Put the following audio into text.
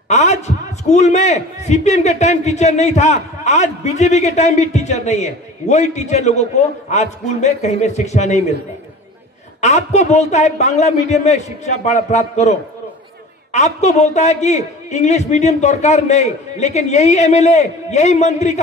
आज स्कूल में सीपीएम के टाइम टीचर नहीं था, आज बीजेपी के टाइम भी टीचर नहीं है। वही टीचर लोगों को आज स्कूल में कहीं में शिक्षा नहीं मिलता। आपको बोलता है बांग्ला मीडियम में शिक्षा प्राप्त करो, आपको बोलता है कि इंग्लिश मीडियम दरकार नहीं, लेकिन यही एमएलए, यही मंत्री का।